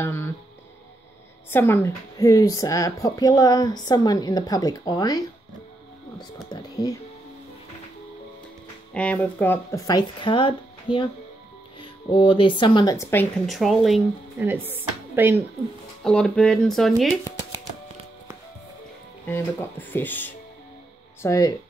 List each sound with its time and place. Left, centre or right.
0.0 s music: centre
1.5 s a woman's voice: centre
8.9 s a woman's voice: centre
16.0 s speech: centre
19.2 s a woman's voice: centre